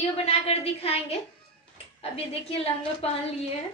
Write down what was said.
Video बनाकर दिखाएंगे। अभी देखिए लहंगा पहन लिए हैं।